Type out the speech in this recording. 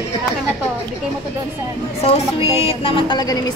Akin na to. Ibigay mo to doon sa ano. So sweet naman talaga ni Miss.